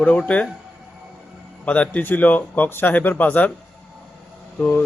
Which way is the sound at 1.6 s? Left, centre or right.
Centre.